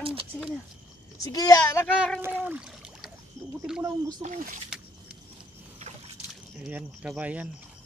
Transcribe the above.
Sige na. Sige ya, nakaharang na yan. Dukutin mo na kung gusto mo. Ayan, kabayan.